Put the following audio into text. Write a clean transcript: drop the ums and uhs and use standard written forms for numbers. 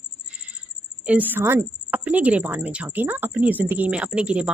इंसान अपने गिरेबान में झांके ना, अपनी ज़िंदगी में अपने गिरेबान।